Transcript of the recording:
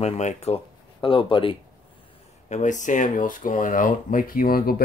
My Michael. Hello, buddy. And my Samuel's going out. Mikey, you want to go back?